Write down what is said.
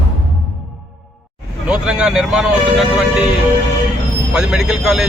నూతనంగా నిర్మాణం అవుతున్నటువంటి 10 మెడికల్ కాలేజ్.